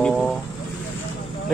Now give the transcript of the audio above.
Oh.